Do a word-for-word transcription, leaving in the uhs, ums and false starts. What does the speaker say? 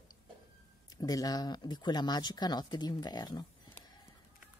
della, di quella magica notte d'inverno.